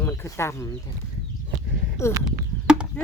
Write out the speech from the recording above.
มันคือต่ำแท้